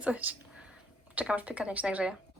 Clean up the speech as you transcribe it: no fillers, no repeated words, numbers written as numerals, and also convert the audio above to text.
Coś. Czekam, aż piekarnik się nagrzeje.